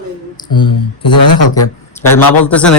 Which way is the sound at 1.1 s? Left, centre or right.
Left.